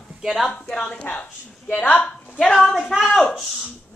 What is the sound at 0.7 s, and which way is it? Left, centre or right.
Speech, centre.